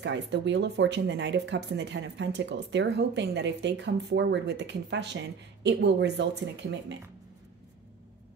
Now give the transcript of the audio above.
Guys, the Wheel of Fortune, the Knight of Cups, and the Ten of Pentacles. They're hoping that if they come forward with the confession, it will result in a commitment.